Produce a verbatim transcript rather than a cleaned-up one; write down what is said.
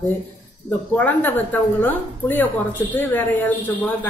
இந்த குழந்தை பெற்றவங்களும் புளியை குறைச்சிட்டு வேற எலுமிச்சம்பழம்.